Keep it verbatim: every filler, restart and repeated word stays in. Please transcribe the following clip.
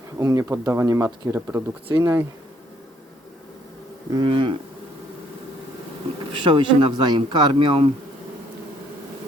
U mnie poddawanie matki reprodukcyjnej. Mm. Pszczoły się nawzajem karmią.